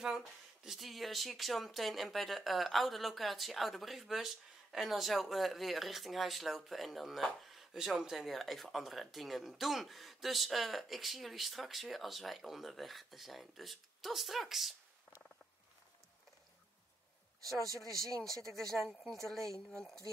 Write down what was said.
Dus die zie ik zo meteen en bij de oude locatie, oude briefbus. En dan zo weer richting huis lopen en dan we zo meteen weer even andere dingen doen. Dus ik zie jullie straks weer als wij onderweg zijn. Dus tot straks! Zoals jullie zien zit ik dus nou niet alleen, want wie